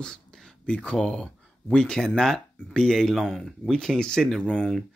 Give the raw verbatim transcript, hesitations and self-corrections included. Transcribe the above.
Because we cannot be alone. We can't sit in the room.